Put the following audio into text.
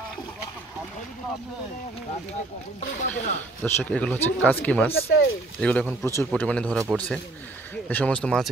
দর্শক, এগুলো হচ্ছে কাসকি মাছ। এগুলো এখন প্রচুর পরিমাণে ধরা পড়ছে। এ সমস্ত মাছ।